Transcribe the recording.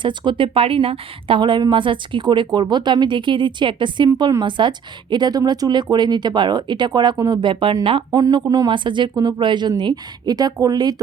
করতে পারি না, তাহলে আমি মাসাজ কী করে করব? তো আমি দেখিয়ে দিচ্ছি একটা সিম্পল মাসাজ। এটা তোমরা চুলে করে নিতে পারো, এটা করা কোনো ব্যাপার না, অন্য কোনো মাসাজের কোনো প্রয়োজন নেই। এটা করলেই।